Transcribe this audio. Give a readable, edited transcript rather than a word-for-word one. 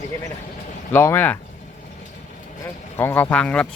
ใช่ไหมนะ ลองไหมล่ะ ของเขาพังรับ